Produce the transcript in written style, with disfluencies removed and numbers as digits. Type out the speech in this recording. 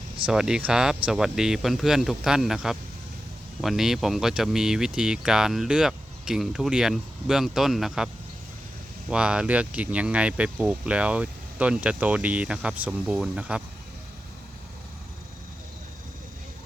สวัสดีครับ สวัสดีเพื่อนๆทุกท่านนะครับ วันนี้ผมก็จะมีวิธีการเลือกกิ่งทุเรียนเบื้องต้นนะครับ ว่าเลือกกิ่งยังไงไปปลูกแล้วต้นจะโตดีนะครับ สมบูรณ์นะครับ